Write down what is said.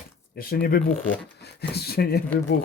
Jeszcze nie wybuchło. Jeszcze nie wybuchło.